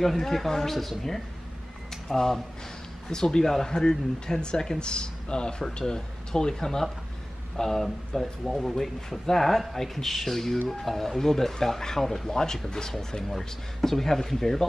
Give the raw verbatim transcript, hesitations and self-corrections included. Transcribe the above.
Go ahead and kick on our system here. Um, this will be about a hundred and ten seconds uh, for it to totally come up. Um, but while we're waiting for that, I can show you uh, a little bit about how the logic of this whole thing works. So we have a conveyor belt.